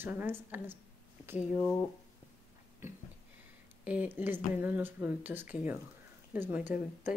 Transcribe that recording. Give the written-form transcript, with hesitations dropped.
Personas a las que yo les vendo los productos que yo les muestro.